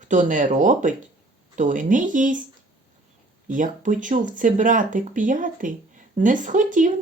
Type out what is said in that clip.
Хто не робить, той не їсть. Як почув це братик п'ятий, не схотів.